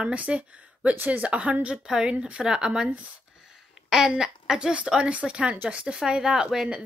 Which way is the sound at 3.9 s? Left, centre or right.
Centre.